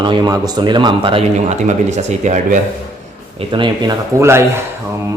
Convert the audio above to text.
Ano yung mga gusto nila, ma'am, para yun yung ating mabili sa City Hardware. Ito na yung pinakakulay.